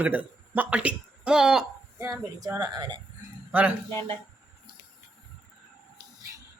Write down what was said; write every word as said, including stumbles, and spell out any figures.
കിട്ട്. അട്ടി മോ. ഞാൻ പിടിച്ചോളാം അവനെ. മാറ്. വേണ്ട.